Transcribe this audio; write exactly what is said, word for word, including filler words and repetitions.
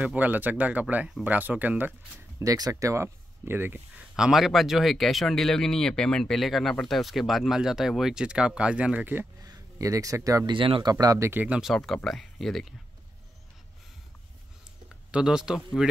पूरा लचकदार कपड़ा है ब्रासो के अंदर, देख सकते हो आप। ये देखिए हमारे पास जो है cash on delivery नहीं है, पेमेंट पहले करना पड़ता है उसके बाद माल जाता है, वो एक चीज़ का आप खास ध्यान रखिए। ये देख सकते हो आप डिज़ाइन और कपड़ा आप देखिए, एकदम सॉफ्ट कपड़ा है, ये देखिए। तो दोस्तों वीडियो।